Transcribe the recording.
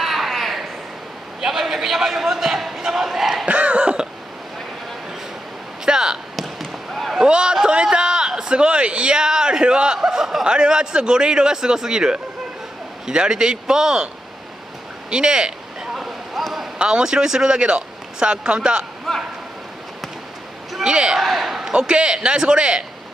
やばい、逆にやばいよ、戻って、みんな戻って。来た。うわー、止めた、すごい。いやー、あれはちょっとゴレ色がすごすぎる。左手一本、いいね。あ、面白いスルーだけど。さあカウンター、いいね。オッケー、ナイスゴレ。